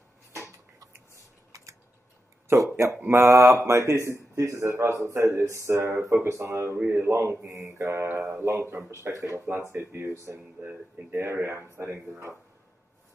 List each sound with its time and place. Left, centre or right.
1.5 s a sound: right
2.4 s speech: right
3.1 s speech: right
3.3 s a man's voice: right
6.8 s speech: right
8.7 s a man's voice: right
9.7 s speech: right
10.6 s speech: right
11.1 s speech: right